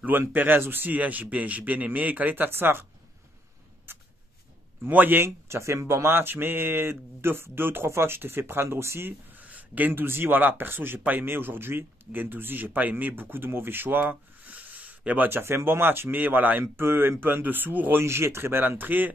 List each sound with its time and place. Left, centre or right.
0.3 s speech: right
3.9 s a sound: right
4.8 s speech: right
5.5 s speech: right
6.0 s speech: right
9.3 s speech: right
15.2 s speech: right
18.0 s speech: right